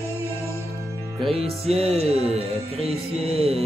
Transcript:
Chrisye, Chrisye.